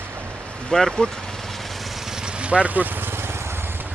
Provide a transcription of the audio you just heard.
Беркут. Беркут.